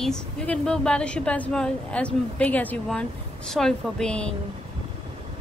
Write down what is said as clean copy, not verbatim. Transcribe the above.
You can build battleship as big as you want. Sorry for being.